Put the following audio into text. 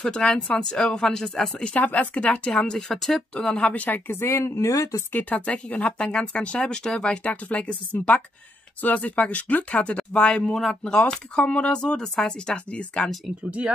Für 23 Euro fand ich das erst. Ich habe erst gedacht, die haben sich vertippt und dann habe ich halt gesehen, nö, das geht tatsächlich und habe dann ganz, ganz schnell bestellt, weil ich dachte, vielleicht ist es ein Bug, so dass ich praktisch Glück hatte, 2 Monaten rausgekommen oder so. Das heißt, ich dachte, die ist gar nicht inkludiert.